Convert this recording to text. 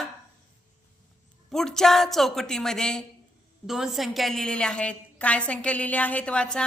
पुढच्या चौकटीमध्ये दोन संख्या लिहिलेल्या आहेत. काय संख्या लिहिल्या आहेत वाचा.